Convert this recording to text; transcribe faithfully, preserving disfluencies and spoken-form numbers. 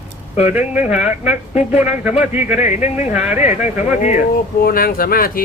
เออหนึ่งหนึ่งหานั่งปูปูนั่งสมาธิก็ได้หนึ่งหนึ่งหาเด้นั่งสมาธิ โอ้ปูนั่งสมาธิ